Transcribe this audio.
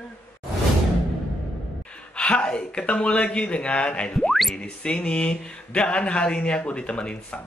Hai, ketemu lagi dengan Aidil Fikrie di sini dan hari ini aku ditemenin sama